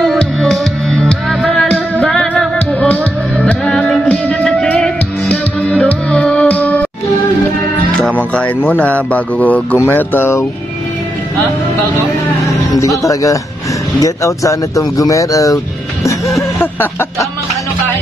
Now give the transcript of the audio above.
Babalot ba ng puot? Maraming hinanakit sa mundo. Tamang kain muna bago gumetaw. Ha? Bago? Hindi ko talaga get out sana itong gumet out. Tamang ano kain.